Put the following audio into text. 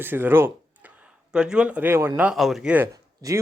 ಪ್ರಜ್ವಲ್ ರೇವಣ್ಣ ಅವರಿಗೆ.